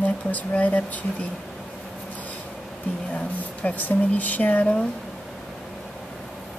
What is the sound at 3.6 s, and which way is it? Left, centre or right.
Speech, left.